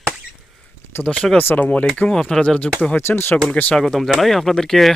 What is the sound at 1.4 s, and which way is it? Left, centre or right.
Speech, left.